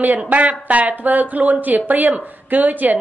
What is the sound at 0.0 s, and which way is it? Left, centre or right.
A woman's voice, right.